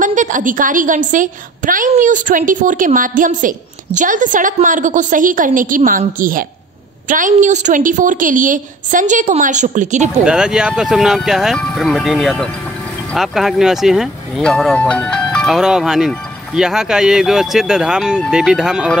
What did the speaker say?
संबंधित अधिकारीगण से प्राइम न्यूज 24 के माध्यम से जल्द सड़क मार्ग को सही करने की मांग की है। प्राइम न्यूज 24 के लिए संजय कुमार शुक्ल की रिपोर्ट। दादाजी, आपका शुभ नाम क्या है? ब्रह्मदीन यादव। आप कहाँ के निवासी हैं? यहीं अहोरा भवानी। अहोरा भवानी। यहाँ का ये जो सिद्ध धाम देवी धाम अहोरा।